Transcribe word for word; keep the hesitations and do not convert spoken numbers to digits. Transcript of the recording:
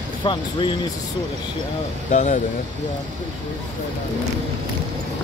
France really needs to sort this shit out. Down there, don't you? Yeah, I'm pretty sure it's straight down there.